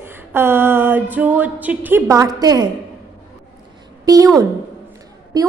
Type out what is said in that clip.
जो चिट्ठी बांटते हैं। पियून।